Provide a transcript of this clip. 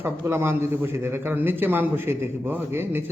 সবগুলা মান যদি বসিয়ে দেয়, কারণ নিচে মান বসিয়ে দেখব আগে, নিচে।